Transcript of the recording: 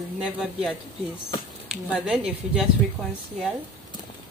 Never be at peace. But then if you just reconcile.